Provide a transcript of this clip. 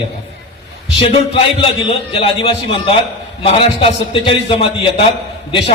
येतात. शेड्यूल ट्राईबला दिलं, ज्याला आदिवासी म्हणतात. महाराष्ट्रात 47 जमाती येतात. देशा.